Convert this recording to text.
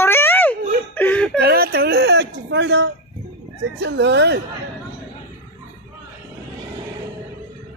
Kara tau le, keeper da. Section le.